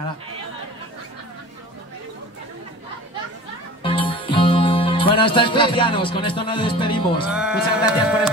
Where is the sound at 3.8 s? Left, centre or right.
Centre.